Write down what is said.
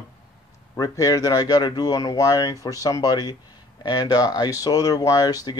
repair that I gotta do on the wiring for somebody, and I saw their wires.